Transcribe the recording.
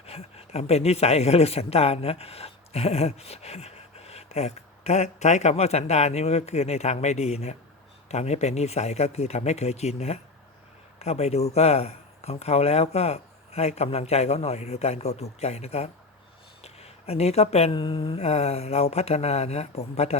ทำเป็นนิสัยเขาเรียกสันดานนะ แต่ถ้าใช้คำว่าสันดานนี่มันก็คือในทางไม่ดีนะ ทำให้เป็นนิสัยก็คือทำให้เคยชินนะ เข้าไปดูก็ของเขาแล้วก็ให้กำลังใจเขาหน่อยโดยการกดถูกใจนะครับ อันนี้ก็เป็น เราพัฒนานะผมพัฒ